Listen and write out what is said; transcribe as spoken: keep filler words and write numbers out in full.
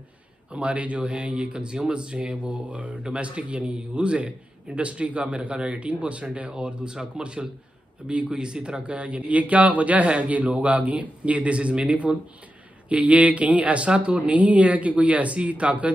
हमारे जो हैं ये कंज्यूमर्स जो हैं वो डोमेस्टिक यानी यूज़ है, इंडस्ट्री का मेरा ख्याल है एटीन परसेंट है और दूसरा कमर्शियल भी कोई इसी तरह का है। ये क्या वजह है कि लोग आ गए हैं? ये this is meaningful कि ये कहीं ऐसा तो नहीं है कि कोई ऐसी ताकत।